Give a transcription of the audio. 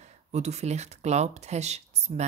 wo du vielleicht geglaubt hast, zu